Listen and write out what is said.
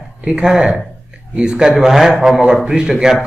ठीक है, इसका जो है हम अगर पृष्ठ ज्ञात।